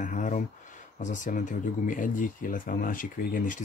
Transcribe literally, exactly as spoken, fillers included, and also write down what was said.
Az azt jelenti, hogy a gumi egyik, illetve a másik végén is.